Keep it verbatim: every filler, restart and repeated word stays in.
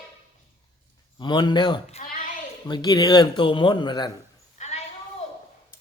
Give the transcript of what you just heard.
มนเด้อ อะไร เมื่อกี้นี่เอิ้นโตมนว่าซั่น อะไรลูก